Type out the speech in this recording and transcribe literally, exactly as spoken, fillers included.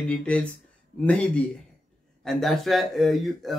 Details नहीं दिए हैं and that's why you.